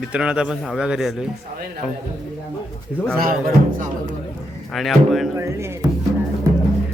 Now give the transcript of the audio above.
मित्रांनो, आता आपण सहाव्या घरी आलोय आणि आपण.